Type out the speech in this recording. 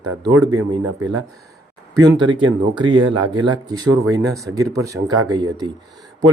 1.5-2 મહિના પહેલા પ્યુન તરીકે નોકરીએ લાગેલા કિશોર વયના સગીર પર શંકા ગઈ હતી.